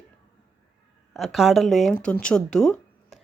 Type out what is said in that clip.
కాడలు ఏం తుంచొద్దు.